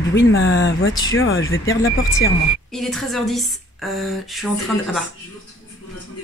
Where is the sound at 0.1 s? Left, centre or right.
Left.